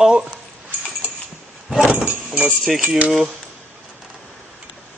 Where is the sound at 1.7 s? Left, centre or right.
Centre.